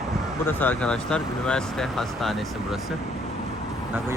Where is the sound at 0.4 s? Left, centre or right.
Centre.